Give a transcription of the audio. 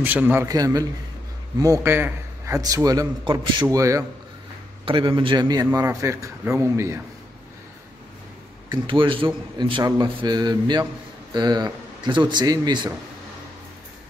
مشى النهار كامل. موقع حد سوالم قرب الشوايه، قريبه من جميع المرافق العمومية. كنتواجدوا ان شاء الله في 193 متر.